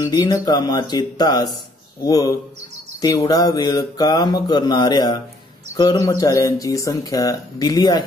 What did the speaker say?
दैनंदिन कामाचे तास व तेवढा वेळ काम करणाऱ्या कर्मचाऱ्यांची संख्या दिली आहे.